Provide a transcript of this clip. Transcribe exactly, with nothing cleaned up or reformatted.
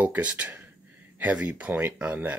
Focused heavy point on that.